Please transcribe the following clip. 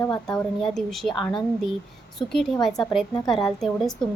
वातावरण या दिवशी आनंदी, सुखी ठेवायचा प्रयत्न कराल तेवढेच.